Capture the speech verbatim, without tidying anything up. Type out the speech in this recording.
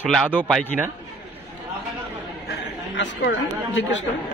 আসলে আদৌ পাই কিনা। আজ করেন, জিজ্ঞেস করেন।